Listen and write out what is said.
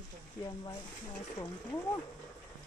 เตรียมไว้รอส่งโอ้